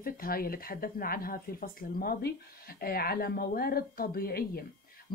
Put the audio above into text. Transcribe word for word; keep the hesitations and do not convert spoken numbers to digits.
يلي تحدثنا عنها في الفصل الماضي على موارد طبيعية.